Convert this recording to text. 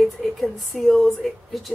It conceals, it just